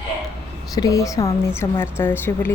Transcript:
Shri Swami Samarth. Shivling.